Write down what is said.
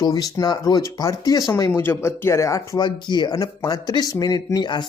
24ના રોજ ભારતીય સમય મુજબ અત્યારે 8 વાગ્યે અને 35 મિનિટની.